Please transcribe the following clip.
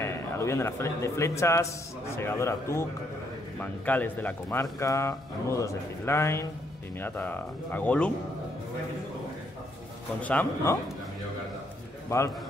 Aluvión de flechas, Segadora Tuk, Bancales de la comarca, Nudos de Line y mirad a Gollum con Sam, ¿no? Val.